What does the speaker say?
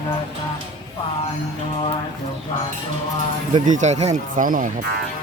จะดีใจแทนสาวหน่อยครับ